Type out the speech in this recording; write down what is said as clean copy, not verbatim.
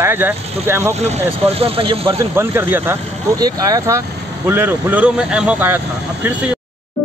लाया जाए, क्योंकि एमहॉक ने स्कॉर्पियो अपना ये वर्जन बंद कर दिया था। तो एक आया था बोलेरो, बोलेरो में एमहॉक आया था। अब फिर से।